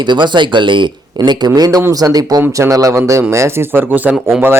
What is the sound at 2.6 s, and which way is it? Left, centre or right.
Speech, right.